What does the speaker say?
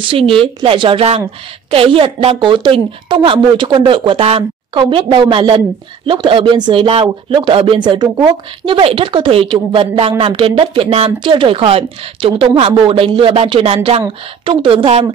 Suy nghĩ lại rõ ràng, kẻ hiện đang cố tình tung họa mù cho quân đội của ta. Không biết đâu mà lần, lúc thì ở biên giới Lào, lúc thì ở biên giới Trung Quốc, như vậy rất có thể chúng vẫn đang nằm trên đất Việt Nam chưa rời khỏi. Chúng tung họa mù đánh lừa ban chuyên án rằng Trung tướng Tham.